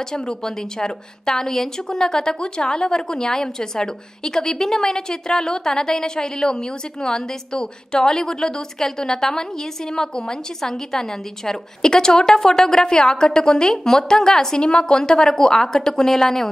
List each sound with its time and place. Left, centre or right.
0.1 s a woman's voice: centre
14.6 s a woman's voice: left; by 16.4 s centre